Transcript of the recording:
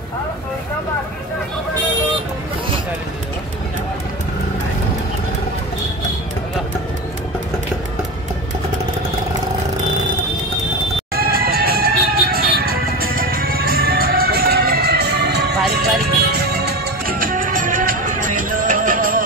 बारीक बारीक.